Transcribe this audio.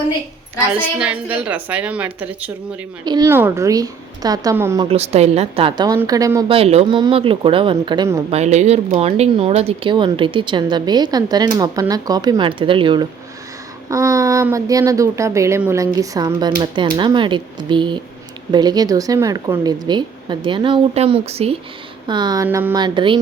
ಹಳಸಿನ ಹಣ್ಣಲ್ಲಿ ರಸಾಯನ ಮಾಡ್ತಾರೆ, ಚುರ್ಮುರಿ ಮಾಡಿ. ಇಲ್ಲಿ ನೋಡ್ರಿ, ತಾತ ಮೊಮ್ಮಗಳು ಸ್ಟೈಲ್ನ. ತಾತ ಒಂದು ಕಡೆ ಮೊಬೈಲು, ಮೊಮ್ಮಗಳು ಕೂಡ ಒಂದು ಕಡೆ ಮೊಬೈಲು. ಇವ್ರ ಬಾಂಡಿಂಗ್ ನೋಡೋದಕ್ಕೆ ಒಂದು ರೀತಿ ಚಂದ. ಬೇಕಂತಾನೆ ನಮ್ಮ ಅಪ್ಪನ ಕಾಪಿ ಮಾಡ್ತಿದ್ದಾಳೆ ಇವಳು. ಮಧ್ಯಾಹ್ನದ ಊಟ ಬೇಳೆ ಮೂಲಂಗಿ ಸಾಂಬಾರು ಮತ್ತು ಅನ್ನ ಮಾಡಿದ್ವಿ. ಬೆಳಿಗ್ಗೆ ದೋಸೆ ಮಾಡ್ಕೊಂಡಿದ್ವಿ. ಮಧ್ಯಾಹ್ನ ಊಟ ಮುಗಿಸಿ ನಮ್ಮ ಡ್ರೀಮ್.